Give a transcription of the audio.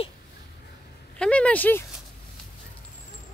Come here, Moshi.